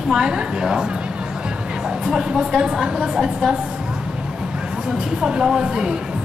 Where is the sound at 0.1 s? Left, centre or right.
Centre.